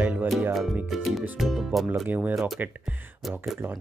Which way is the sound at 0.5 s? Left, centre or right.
Centre.